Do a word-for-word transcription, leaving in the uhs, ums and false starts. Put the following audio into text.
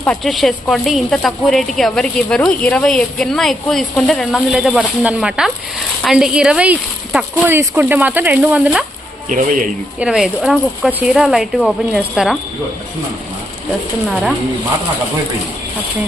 Purchase చేసుకోండి. ఇంత తక్కువ రేటుకి ఎవరికి ఇవ్వరు. ఇరవై కన్నా ఎక్కువ తీసుకుంటే రెండు వందలు అయితే పడుతుంది అనమాట. అండ్ ఇరవై తక్కువ తీసుకుంటే మాత్రం రెండు వందల ఇరవై ఐదు. ఇరవై ఐదు. నాకు ఒక్క చీర లైట్గా ఓపెన్ చేస్తారా? ఇదిగో తెస్తున్నాను. చేస్తున్నారా? ఈ మాట నాకు అర్థమైపోయింది.